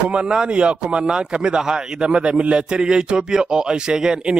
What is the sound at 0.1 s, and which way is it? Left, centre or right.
A man's voice, right.